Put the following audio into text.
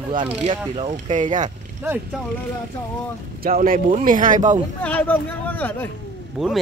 Vườn viết thì là ok nhá. Đây, chậu này là chậu Chậu này 42 bông. 42 bông nhá các bác ở đây.